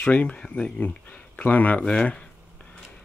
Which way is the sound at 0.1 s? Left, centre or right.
Left.